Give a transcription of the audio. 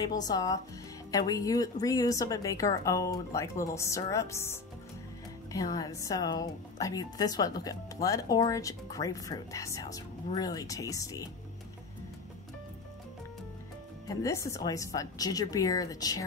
Labels off, and we reuse them and make our own like little syrups. And so, I mean, this one, look at blood orange grapefruit. That sounds really tasty. And this is always fun. Ginger beer, the cherry.